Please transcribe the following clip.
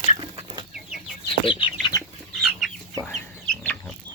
ไปครับ